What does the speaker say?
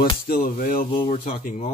What's still available? We're talking